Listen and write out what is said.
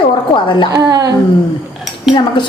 ഓർക്കും അതെല്ലാം. ഇനി നമുക്ക്.